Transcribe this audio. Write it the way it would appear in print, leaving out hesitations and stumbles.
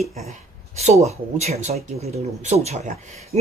鬚啊好長，所以叫佢做龍鬚菜啊。咁。